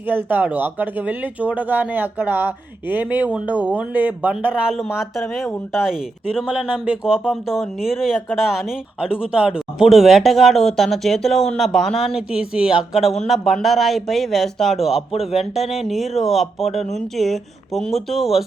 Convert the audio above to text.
వెళ్తాడు. అక్కడికి వెళ్ళి చూడగానే అక్కడ ఏమీ ఉండవు. ఓన్లీ బండరాళ్ళు మాత్రమే ఉంటాయి. తిరుమల నంబి కోపంతో నీరు ఎక్కడా అని అడుగుతాడు. అప్పుడు వేటగాడు తన చేతిలో ఉన్న బాణాన్ని తీసి అక్కడ ఉన్న బండరాయిపై వేస్తాడు. అప్పుడు వెంటనే నీరు అప్పటి నుంచి పొంగుతూ.